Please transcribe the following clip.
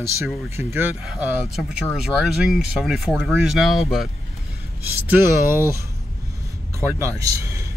And see what we can get. Temperature is rising, 74 degrees now, but still quite nice.